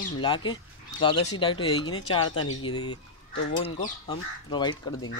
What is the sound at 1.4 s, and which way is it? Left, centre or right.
Speech, centre.